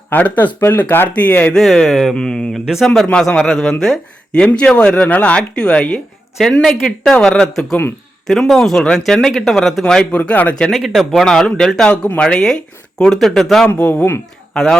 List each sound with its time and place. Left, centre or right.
0.1 s speech: left
0.7 s speech: left
1.1 s speech: left
1.5 s speech: centre
2.1 s speech: centre
4.7 s speech: centre
6.4 s speech: centre
9.3 s speech: centre
9.8 s speech: centre
10.2 s speech: left
10.7 s speech: centre
11.3 s speech: centre
13.7 s speech: left
14.5 s speech: centre